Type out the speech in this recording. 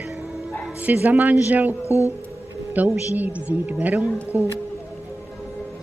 Si za manželku touží vzít Verunku.